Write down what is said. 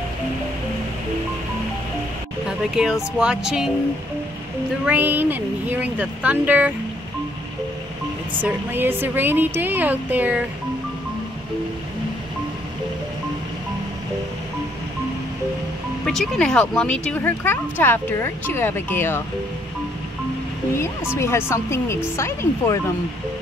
Abigail's watching the rain and hearing the thunder. It certainly is a rainy day out there. But you're going to help Mommy do her craft after, aren't you, Abigail? Yes, we have something exciting for them.